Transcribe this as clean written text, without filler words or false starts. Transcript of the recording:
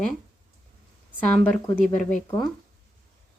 ಸಾಂಬಾರು ಕುದಿ ಬರಬೇಕು.